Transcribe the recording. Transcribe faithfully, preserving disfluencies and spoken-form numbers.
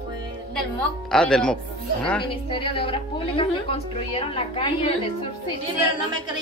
Del M O C. Ah, del M O C. Ah. El Ministerio de Obras Públicas que construyeron la calle de Sur City. Sí, pero no me creí.